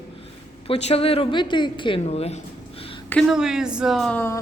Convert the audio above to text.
Почали робити і кинули. Кинули із-за.